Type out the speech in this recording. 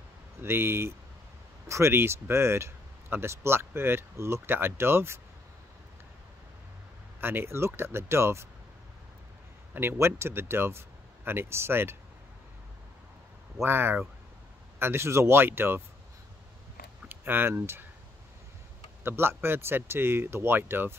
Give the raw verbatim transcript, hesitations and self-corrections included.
The prettiest bird. And this blackbird looked at a dove, and it looked at the dove, and it went to the dove, and it said, "Wow." And this was a white dove. And the blackbird said to the white dove,